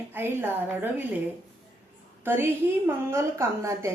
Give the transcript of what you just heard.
आईला रडविले, तरीही मंगल कामना.